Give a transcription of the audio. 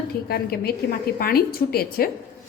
નથી, કારણ કે મેથીમાંથી પાણી છૂટે છે.